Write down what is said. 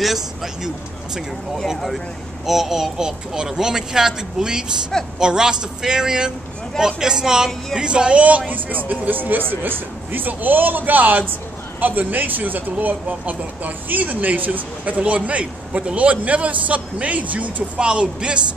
This, not you, I'm saying everybody, or the Roman Catholic beliefs, or Rastafarian, or Islam. These are all, listen. These are all the gods of the nations that the Lord, of the heathen nations that the Lord made. But the Lord never made you to follow this.